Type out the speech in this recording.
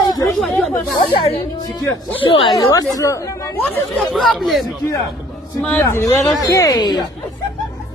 Mtu ajue amevaa. Surely, what's wrong? What is the problem? Imagine, we're okay.